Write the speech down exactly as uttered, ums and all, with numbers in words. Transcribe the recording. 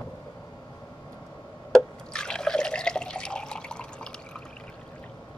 (no speech)